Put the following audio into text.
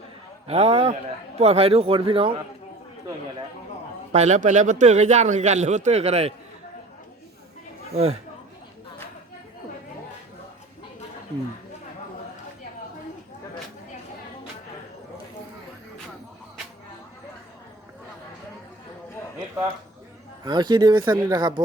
เอา ปลอดภัยทุกคนพี่น้อง ไปแล้ว ไปแล้ว บัตเตอร์ก็ย่านคือกันแล้ว บัตเตอร์ก็ได้ เออ เอา คลิปนี้ไว้ส่ำนี้นะครับผม